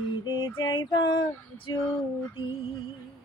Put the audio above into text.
ফিরে যাইবা যদি।